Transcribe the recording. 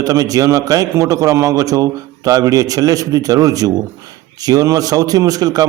તમે જીવનમાં કંઈક મોટું કરવા માંગો છો તો આ વિડીયો છેલ્લે સુધી જરૂર જુઓ. જીવનમાં સૌથી મુશ્કેલ કામ.